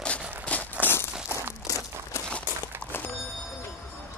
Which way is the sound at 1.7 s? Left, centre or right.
Left.